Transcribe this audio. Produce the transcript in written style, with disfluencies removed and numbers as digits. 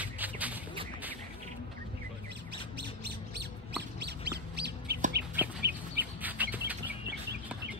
(no speech)